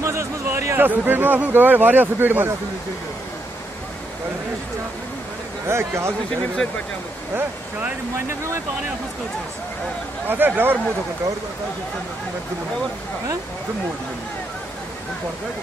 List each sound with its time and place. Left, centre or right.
0.0 s a sound: right
0.7 s speech: right
5.7 s speech: right
7.3 s speech: right
10.2 s speech: right